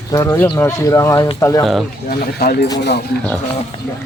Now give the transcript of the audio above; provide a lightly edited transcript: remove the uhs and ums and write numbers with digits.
Pero yun, nasira nga yung tali ko. Kaya nakitali muna ako dito sa.